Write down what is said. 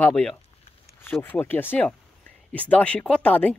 Rabo aí, ó. Se eu for aqui assim, ó. Isso dá uma chicotada, hein?